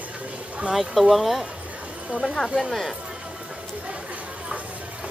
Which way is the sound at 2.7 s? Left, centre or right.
Centre.